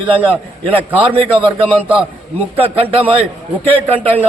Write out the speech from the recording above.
విధంగా ఇలా కార్మిక వర్గం అంతా ముక్క కంఠమై ఒకే కంఠంగా.